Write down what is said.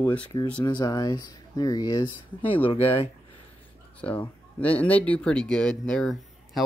Whiskers in his eyes. There he is. Hey, little guy. So, and they do pretty good. They're